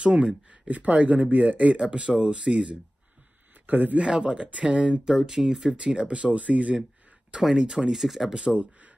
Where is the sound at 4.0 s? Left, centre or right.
Right.